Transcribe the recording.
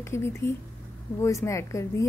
रखी हुई थी वो इसमें ऐड कर दी।